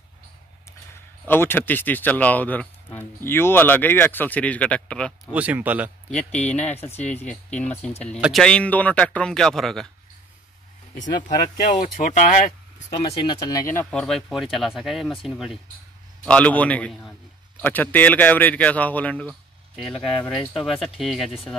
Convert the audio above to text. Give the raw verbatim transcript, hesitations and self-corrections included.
अब वो छत्तीस तीस चल रहा है उधर। हाँ जी। यू अलग है, you Excel series का ट्रैक्टर है, वो सिंपल है। ये तीन है एक्सल सीरीज के, तीन मशीन चल रही है। अच्छा, इन दोनों ट्रैक्टरों में क्या फर्क है? इसमें फर्क क्या, वो छोटा है, इस पर मशीन न चलने की ना, four by four ही चला सके ये मशीन बड़ी आलू बोने की। हाँ जी। अच्छा, तेल का एवरेज कैसा हॉलैंड का? तेल का एवरेज तो वैसे ठीक है, जिससे।